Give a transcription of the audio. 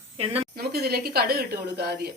എണ്ണ നമുക്കിതിലേക്ക് കടുക് ഇട്ട് കൊടുക്കാം ആദ്യം.